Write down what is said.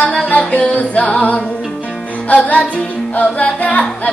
La life goes on. Ob-la-di, ob-la-da.